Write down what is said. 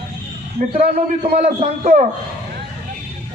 मित्रांनो, मी तुम्हाला सांगतो.